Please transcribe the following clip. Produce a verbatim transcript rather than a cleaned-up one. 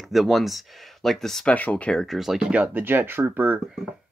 The ones, like the special characters, like you got the Jet Trooper.